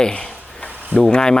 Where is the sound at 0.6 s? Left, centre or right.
Left.